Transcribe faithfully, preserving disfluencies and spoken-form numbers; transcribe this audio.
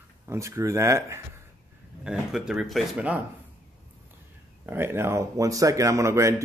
Unscrew that and put the replacement on. All right, now one second, I'm gonna go ahead and